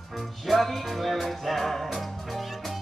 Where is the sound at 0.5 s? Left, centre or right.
Centre.